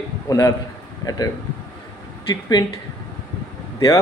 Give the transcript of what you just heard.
ওনার একটা ট্রিটমেন্ট দেওয়া।